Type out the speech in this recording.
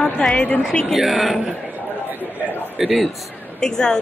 Altijd in Griekenland. Yeah, it is. Ik zal.